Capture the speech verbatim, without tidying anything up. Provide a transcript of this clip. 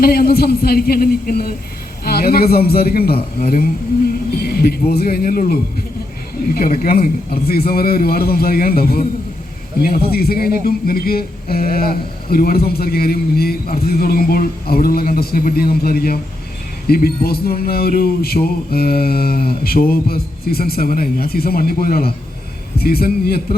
ഞാനൊന്നും സംസാരിക്കാണ്ട് നിൽക്കുന്നത്. ആ, ഇനി അധികം സംസാരിക്കണ്ട, കാര്യം ബിഗ് ബോസ് കഴിഞ്ഞല്ലേ ഉള്ളൂ. ഈ കിടക്കാണ്. അടുത്ത സീസൺ വരെ ഒരുപാട് സംസാരിക്കാനുണ്ട്. അപ്പോൾ ഇനി അടുത്ത സീസൺ കഴിഞ്ഞിട്ടും നിനക്ക് ആഹ്, ഒരുപാട് സംസാരിക്കാം. കാര്യം ഇനി അടുത്ത സീസൺ തുടങ്ങുമ്പോൾ അവിടെയുള്ള കണ്ടസ്റ്റന്റിനെ പറ്റി സംസാരിക്കാം. ഈ ബിഗ് ബോസ് എന്ന് പറഞ്ഞ ഒരു ഷോ ഷോ ഇപ്പോൾ സീസൺ സെവനായി. ഞാൻ സീസൺ വണ്ണിൽ പോയ ഒരാളാണ്. സീസൺ ഇനി എത്ര